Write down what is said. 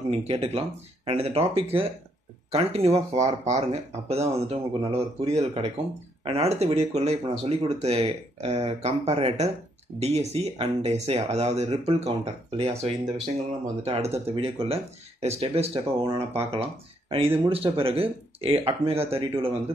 நீங்கள் கேட்டுக்கலாம். அண்ட் இந்த டாப்பிக்கை கண்டினியூவாக பாருங்கள், அப்போ தான் வந்துட்டு உங்களுக்கு ஒரு நல்ல ஒரு புரிதல் கிடைக்கும். அண்ட் அடுத்த வீடியோக்குள்ளே இப்போ நான் சொல்லிக் கொடுத்த comparator, DSC and SIR, அதாவது ரிப்பிள் கவுண்டர் இல்லையா? ஸோ இந்த விஷயங்கள்லாம் நம்ம வந்துட்டு அடுத்தடுத்த வீடியோக்குள்ளே ஸ்டெப் பை ஸ்டெப்பாக ஒவ்வொன்றா பார்க்கலாம். அண்ட் இது முடிச்சிட்ட பிறகு அட்மேகா 32ல் வந்து.